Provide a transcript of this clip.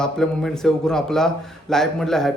आपले moment save करून आपला लाईफमधला.